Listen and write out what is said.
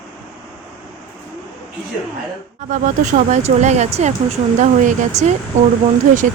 বাবা তো সবাই চলে গেছে, এখন সন্ধ্যা হয়ে গেছে। ওর বন্ধু এসেছে।